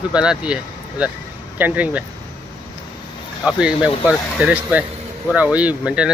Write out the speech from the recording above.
बनाती है उधर कैंटरिंग में, काफ़ी मैं ऊपर टेरेस में पूरा वही मेंटेनेंस।